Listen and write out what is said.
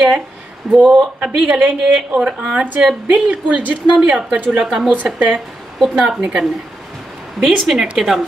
है वो अभी गलेंगे और आंच बिल्कुल जितना भी आपका चूल्हा कम हो सकता है उतना आपने करना है। 20 मिनट के दम।